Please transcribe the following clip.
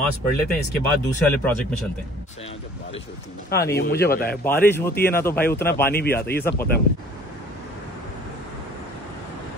नमाज पढ़ लेते हैं, इसके बाद दूसरे वाले प्रोजेक्ट में चलते हैं। यहाँ जब बारिश होती है ना, हाँ नहीं मुझे पता है बारिश होती है ना तो भाई उतना पानी भी आता है, ये सब पता है मुझे।